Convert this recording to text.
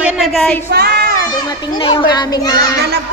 Ayan na guys. Dumating na yung aming